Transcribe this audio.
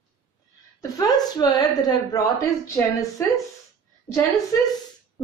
The first word that I've brought is Genesis. Genesis.